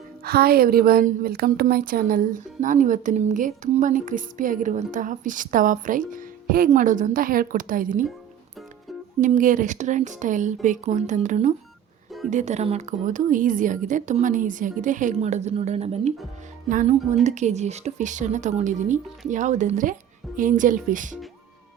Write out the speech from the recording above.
Hi everyone, welcome to my channel. ನಾನಿವತ್ತು ನಿಮಗೆ ತುಂಬಾ ಕ್ರಿಸ್ಪಿಯಾಗಿರುವಂತಹ ಫಿಶ್ ತವಾ ಫ್ರೈ ಹೇಗೆ ಮಾಡೋದು ಅಂತ ಹೇಳ್ಕೊಡ್ತಾ ಇದ್ದೀನಿ. ನಿಮಗೆ ರೆಸ್ಟೋರೆಂಟ್ ಸ್ಟೈಲ್ ಬೇಕು ಅಂತಂದ್ರೂ ಇದೇ ಥರ ಮಾಡ್ಕೋಬೋದು. ಈಸಿಯಾಗಿದೆ, ತುಂಬಾ ಈಸಿಯಾಗಿದೆ. ಹೇಗೆ ಮಾಡೋದು ನೋಡೋಣ ಬನ್ನಿ. ನಾನು 1 ಕೆಜಿಯಷ್ಟು ಫಿಶನ್ನು ತೊಗೊಂಡಿದ್ದೀನಿ. ಯಾವುದಂದರೆ ಏಂಜಲ್ ಫಿಶ್.